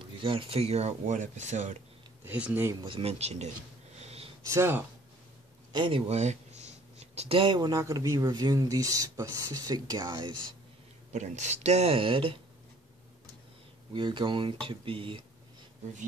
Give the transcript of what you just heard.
You gotta figure out what episode his name was mentioned in. So, anyway, today we're not going to be reviewing these specific guys, but instead, we are going to be reviewing.